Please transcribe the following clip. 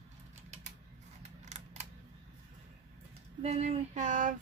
Then we have